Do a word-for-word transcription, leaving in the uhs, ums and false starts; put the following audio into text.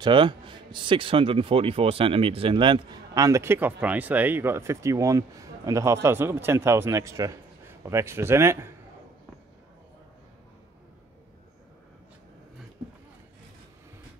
six hundred forty-four centimeters in length, and the kickoff price there, you've got fifty-one and a half thousand. I've got ten thousand extra of extras in it.